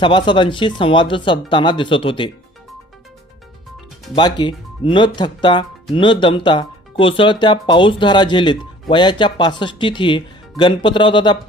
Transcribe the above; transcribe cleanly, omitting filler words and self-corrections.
सभासदांशी संवाद साधताना दिसत होते. बाकी न थकता न दमता कोसळत्या पाऊसधारा झेलीत वयाच्या 65ीतही गणपतरावदादा.